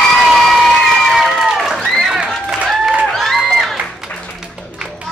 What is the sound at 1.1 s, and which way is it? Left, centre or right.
Crowd, centre.